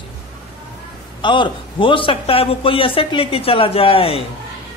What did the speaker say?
और हो सकता है वो कोई एसेट लेके चला जाए।